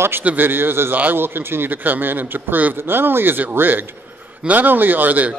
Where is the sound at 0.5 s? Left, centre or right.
Right.